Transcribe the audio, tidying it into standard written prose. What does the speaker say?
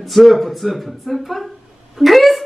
Цыпа, цыпа. Цыпа. Гыс.